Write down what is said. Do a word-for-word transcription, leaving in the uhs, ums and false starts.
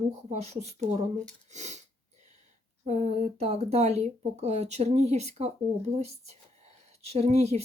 Рух в вашу сторону. Е, Так, далі пок- е, Чернігівська область. Чернігівська.